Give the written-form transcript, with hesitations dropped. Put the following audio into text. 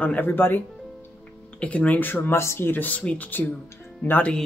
On everybody. It can range from musky to sweet to nutty.